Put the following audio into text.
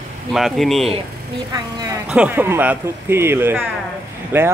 มาที่นี่ มีพังงา มาทุกที่เลย ค่ะ แล้ว